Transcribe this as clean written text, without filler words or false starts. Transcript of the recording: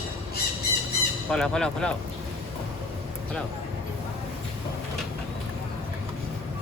พอแล้วพอแล้วพอแล้ว พอแล้ว